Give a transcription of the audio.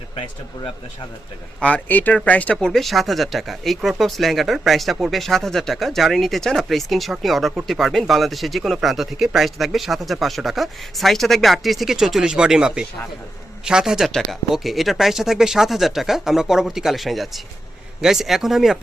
প্রাইসটা পড়বে আপনার 7000 টাকা। আর এটার প্রাইসটা পড়বে 7000 টাকা। এই ক্রপ টপস লেহেঙ্গাটার প্রাইসটা পড়বে 7000 টাকা। যারা নিতে চান আপনারা স্ক্রিনশট নিয়ে অর্ডার করতে পারবেন বাংলাদেশের যে কোনো প্রান্ত থেকে। প্রাইসটা থাকবে 7500 টাকা। সাইজটা থাকবে 38 থেকে 44 বডির মাপে। 7000 টাকা। ওকে, এটার প্রাইসটা থাকবে 7000 টাকা। আমরা পরবর্তী কালেকশনে যাচ্ছি। গাইস, এখন আমি